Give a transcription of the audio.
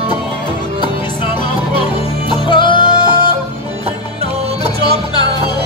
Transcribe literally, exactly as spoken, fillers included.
Yes, I'm a rolling on the job now.